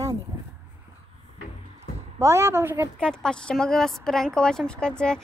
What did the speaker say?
Ja nie wiem. Bo ja na przykład, patrzcie, mogę was sprankować na przykład, że